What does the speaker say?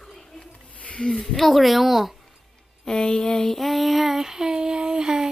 어, 그래, 영어. A A A A A A.